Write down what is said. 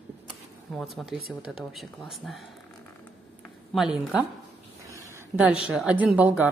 Вот, смотрите, вот это вообще классное. Малинка. Дальше один болгар.